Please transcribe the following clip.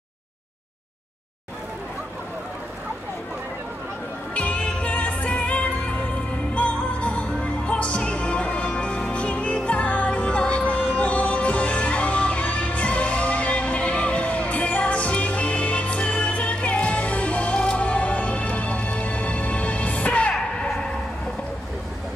幾千もの星の光が僕を見つめて照らし続けるよ。